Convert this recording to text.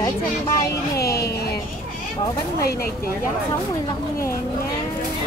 Ở sân bay nè. Ổ bánh mì này trị giá 65.000 nha.